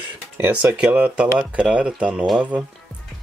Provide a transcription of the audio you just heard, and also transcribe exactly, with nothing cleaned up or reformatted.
Essa aqui ela tá lacrada, tá nova.